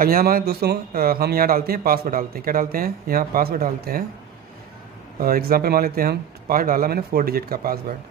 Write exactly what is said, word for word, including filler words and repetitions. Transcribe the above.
अब यहाँ हमारे दोस्तों हम यहाँ डालते हैं पासवर्ड डालते हैं, क्या डालते हैं, यहाँ पासवर्ड डालते हैं। एग्जाम्पल मान लेते हैं हम पासवर्ड डाला मैंने फोर डिजिट का पासवर्ड।